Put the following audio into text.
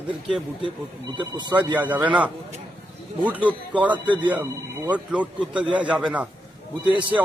তাদেরকে বুথে প্রশ্রয় দেওয়া যাবে না, ভোট লোড করতে দেওয়া যাবে না। বুথে এসে।